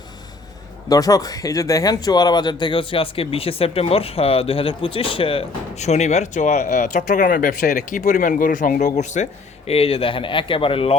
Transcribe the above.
দর্শক, এই যে দেখেন চৌয়ারা বাজার থেকে হচ্ছে আজকে 20শে সেপ্টেম্বর 2025 শনিবার চট্টগ্রামের ব্যবসায়ীরা কী পরিমাণ গরু সংগ্রহ করছে। এই যে দেখেন একেবারে।